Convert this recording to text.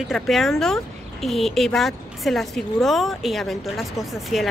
Trapeando y Ibat se las figuró y aventó las cosas así.